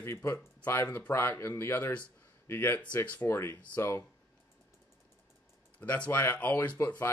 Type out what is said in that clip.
If you put 5 in the proc and the others, you get 640. So that's why I always put 5.